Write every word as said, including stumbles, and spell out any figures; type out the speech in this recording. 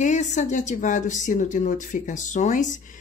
Esqueça de ativar o sino de notificações.